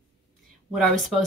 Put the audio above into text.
What I was supposed